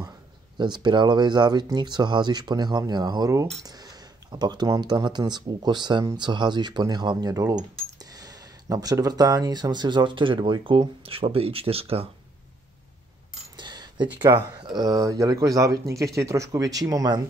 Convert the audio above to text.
Ten spirálový závitník, co hází špony hlavně nahoru. A pak tu mám tenhle ten s úkosem, co hází špony hlavně dolů. Na předvrtání jsem si vzal 4 dvojku, šla by i čtyřka. Teďka, jelikož závitníky chtějí trošku větší moment,